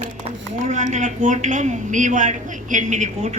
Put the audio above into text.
300 కోట్లు, మీ వాడుకు 8 కోట్లు.